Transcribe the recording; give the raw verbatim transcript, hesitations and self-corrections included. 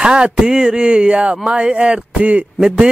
Maxaa tiiriya may erti.